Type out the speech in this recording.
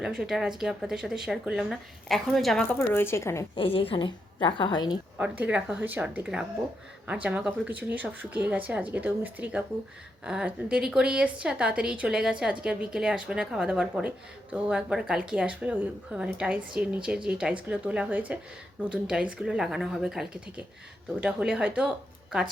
সেটা আর আজকে আপনাদের সাথে শেয়ার করলাম না। এখনও জামা কাপড় রয়েছে এখানে, এই যে এখানে রাখা হয়নি, অর্ধেক রাখা হয়েছে, অর্ধেক রাখবো। আর জামা কাপড় কিছু নিয়ে সব শুকিয়ে গেছে। আজকে তো মিস্ত্রি কাকু দেরি করেই এসছে আর তাড়াতাড়ি চলে গেছে। আজকে আর বিকেলে আসবে না খাওয়া দাওয়ার পরে, তো একবার কালকে আসবে। ওই মানে টাইলস যে নিচের যে টাইলসগুলো তোলা হয়েছে, নতুন টাইলসগুলো লাগানো হবে কালকে থেকে। তো ওটা হলে হয়তো কাজ।